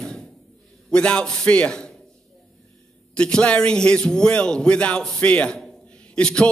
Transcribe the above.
Without fear. Declaring his will without fear. He's called.